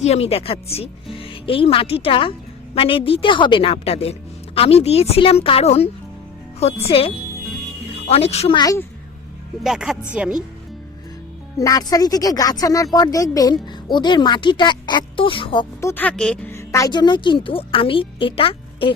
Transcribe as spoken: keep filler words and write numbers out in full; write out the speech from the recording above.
আমি দেখাচ্ছি। এই মাটিটা মানে দিতে হবে না আপনাদের, আমি দিয়েছিলাম কারণ হচ্ছে অনেক সময় দেখাচ্ছি আমি, নার্সারি থেকে গাছ আনার পর দেখবেন ওদের মাটিটা এত শক্ত থাকে, তাই জন্য কিন্তু আমি এটা।